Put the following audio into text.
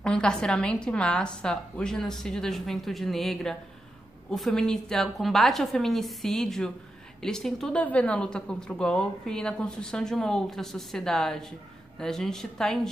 O encarceramento em massa, o genocídio da juventude negra, o combate ao feminicídio, eles têm tudo a ver na luta contra o golpe e na construção de uma outra sociedade. A gente está em